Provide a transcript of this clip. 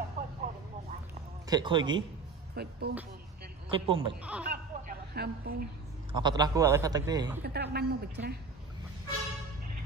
ខេខុយគី ខូចពោះ ខូចពោះមិន ហើមពោះ អត់ផឹកទឹកដោះគោអត់ផឹកទឹកទេ ក៏ត្រូវបាញ់មកបច្រាស់។